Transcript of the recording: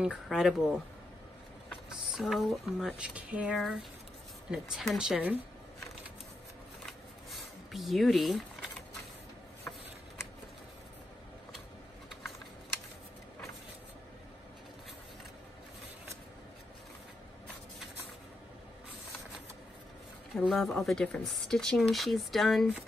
Incredible. So much care and attention. Beauty. I love all the different stitching she's done.